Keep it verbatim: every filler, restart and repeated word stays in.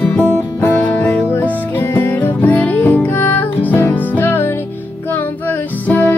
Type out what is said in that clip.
I was scared of pretty girls and starting conversations.